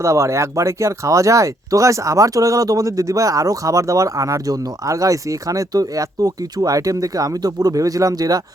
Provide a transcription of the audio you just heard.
দাবার একবারে কি আর খাওয়া যায়? তো গাইস আবার চলে গেল তোমাদের দিদিভাই আরও খাবার দাবার আনার জন্য। আর গাইস এখানে তো এত কিছু আইটেম দেখে আমি তো পুরো ভেবেছিলাম যে এরা